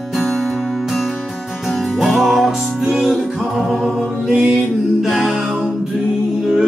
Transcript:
Walks through the corn leading down to the